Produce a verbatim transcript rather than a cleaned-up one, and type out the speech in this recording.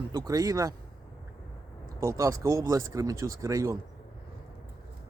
Україна, Полтавська область, Кременчуцький район.